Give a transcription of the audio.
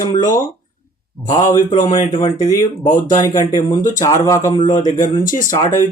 భావ విప్లవం అనేటువంటిది బౌద్ధానికంటే ముందు చార్వాకంలో దగ్గర నుంచి స్టార్ట్.